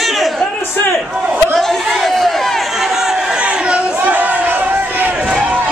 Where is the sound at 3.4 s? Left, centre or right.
Centre.